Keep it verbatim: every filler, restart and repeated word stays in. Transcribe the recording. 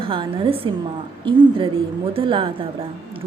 Narasimha, ಇಂದ್ರರೇ ಮೊದಲಾದವರ.